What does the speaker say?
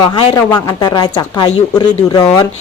อให้ระวังอันตรายจากพายุฤดูร้อน